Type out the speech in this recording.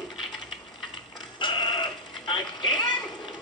Again?